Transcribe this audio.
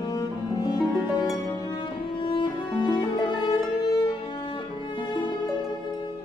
(no speech)